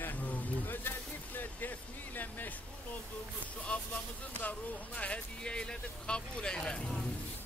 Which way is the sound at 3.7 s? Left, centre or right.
Centre.